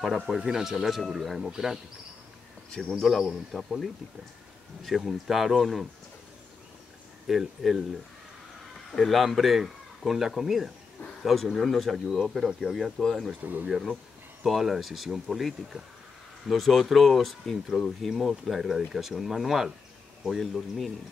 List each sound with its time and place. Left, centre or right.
0.3 s speech: centre
2.7 s a man's voice: centre
7.2 s speech: centre
8.9 s speech: centre
11.5 s speech: centre
13.0 s a man's voice: centre
13.4 s speech: right
13.7 s speech: centre
15.7 s speech: centre
16.4 s speech: centre